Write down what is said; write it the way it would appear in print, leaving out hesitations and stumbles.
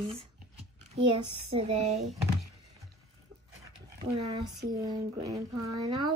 Yesterday when I asked you and Grandpa, and I